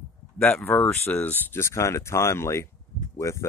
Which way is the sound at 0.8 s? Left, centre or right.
Left.